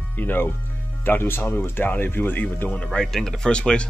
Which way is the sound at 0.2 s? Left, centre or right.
Left.